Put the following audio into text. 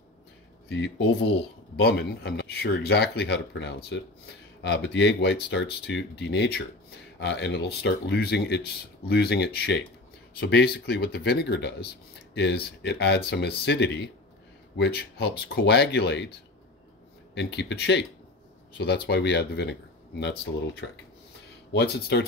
The ovalbumin, I'm not sure exactly how to pronounce it, but the egg white starts to denature and it'll start losing its shape. So basically what the vinegar does is it adds some acidity, which helps coagulate and keep its shape. So that's why we add the vinegar, and that's the little trick. Once it starts